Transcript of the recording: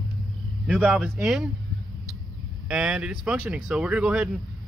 New valve is in and it is functioning. So we're gonna go ahead and